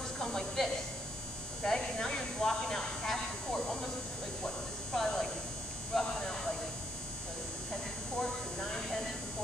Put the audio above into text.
Just come like this, okay? Now you're blocking out half the court, almost like what? This is probably like roughing out like, you know, this is a tenth of the court, so 9/10 of the court.